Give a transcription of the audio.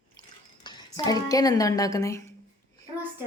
കഴിക്കാൻ എന്താ ഉണ്ടാക്കുന്നേ? റോസ്റ്റ്.